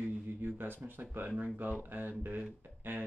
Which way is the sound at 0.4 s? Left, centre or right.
Right.